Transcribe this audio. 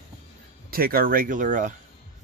Take our regular